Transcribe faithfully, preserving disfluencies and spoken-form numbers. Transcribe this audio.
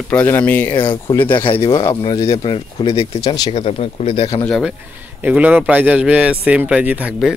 প্রয়োজন আমি খুলে দেখাই দিব, আপনারা যদি আপনার খুলে দেখতে চান সেক্ষেত্রে আপনার খুলে দেখানো যাবে। এগুলোরও প্রাইস আসবে সেম প্রাইজই থাকবে।